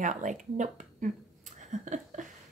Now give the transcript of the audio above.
Out like, nope.